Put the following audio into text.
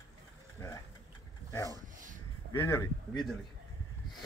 Evo ga. Vidjeli? Videli.